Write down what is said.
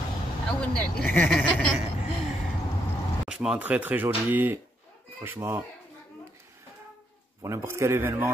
عولنا عليه. Franchement, très très joli. Franchement, pour n'importe quel événement.